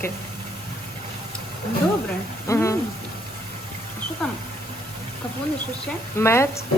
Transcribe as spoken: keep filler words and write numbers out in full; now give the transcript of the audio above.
Добре. Мгм. А що там? Кавуни, що ще? Мед.